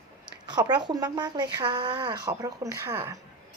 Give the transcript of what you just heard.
ขอบพระคุณมากๆเลยค่ะ ขอบพระคุณค่ะ